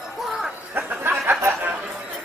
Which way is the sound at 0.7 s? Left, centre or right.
Right.